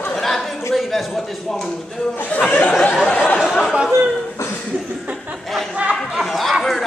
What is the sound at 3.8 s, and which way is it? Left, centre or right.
Chatter, centre.